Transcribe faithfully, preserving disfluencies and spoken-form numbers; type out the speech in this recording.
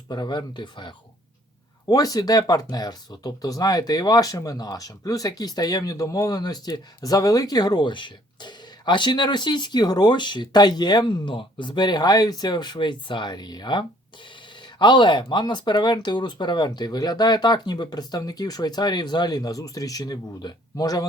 Перевернутий, Феху. Ось іде партнерство, тобто, знаєте, і вашим, і нашим, плюс якісь таємні домовленості за великі гроші. А чи не російські гроші таємно зберігаються в Швейцарії, а? Але Маннас перевернутий, Урус перевернутий виглядає так, ніби представників Швейцарії взагалі на зустрічі не буде. Може,